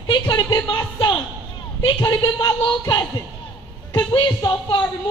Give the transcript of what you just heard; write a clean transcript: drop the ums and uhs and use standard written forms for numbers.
He could have been my son. He could have been my little cousin. Because we so far removed.